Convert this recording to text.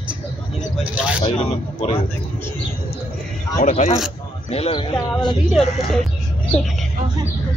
கை கொஞ்சம் குறையுது. அவனோட கை மேல. அவளை வீடியோ எடுக்க.